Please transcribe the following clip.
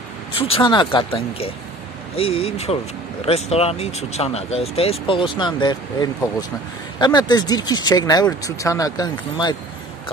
Ցուցանակ ա տնկե։ Ինչ որ ռեստորանի ցուցանակ, այստեղ էս փողոցն ա, այնտեղ այն փողոցն ա։ Լավ, մի հատ էս դիրքից չեք նայ, որ ցուցանակը ընկնում է այդ։